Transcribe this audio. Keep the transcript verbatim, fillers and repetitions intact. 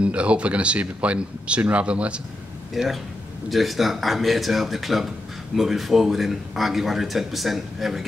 Hopefully going to see you be playing sooner rather than later. Yeah, just that I'm here to help the club moving forward, and I give one hundred ten percent every game.